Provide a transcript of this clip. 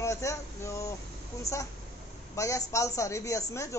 रहे थे जो कौन सा बजाज पल्सर ABS में जो।